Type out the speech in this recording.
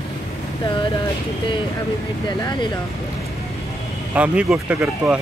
तर तिथे आम्ही भेट द्यायला आलेलो आहोत. आम्ही गोष्ट करतो आहे.